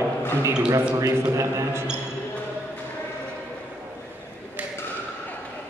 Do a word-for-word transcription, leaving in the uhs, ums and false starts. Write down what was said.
Do need a referee for that match.